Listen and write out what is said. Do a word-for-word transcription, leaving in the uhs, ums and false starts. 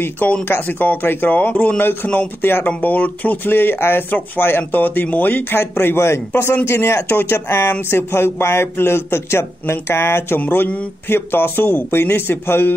កូនកសិករក្រីក្ររស់នៅក្នុងផ្ទះដំបូលធ្លុះធ្លាយឯស្រុកស្វាយអន្ទរទីមួយខេត្តព្រៃវែង។ ប្រសិនជាអ្នកចូលចិត្តអានសៀវភៅបែបលើកទឹកចិត្តនិងការជំរុញភាពតស៊ូ ពេលនេះសៀវភៅ